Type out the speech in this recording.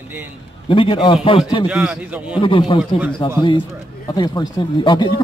Let me get 1 Timothy. Let me get 1 Timothy, I believe. I think it's 1 Timothy. Oh, you can.